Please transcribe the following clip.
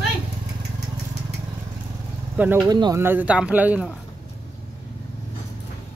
ក៏នៅវិញនៅតាមផ្លូវនោះ។